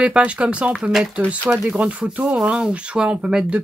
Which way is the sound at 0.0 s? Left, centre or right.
Right.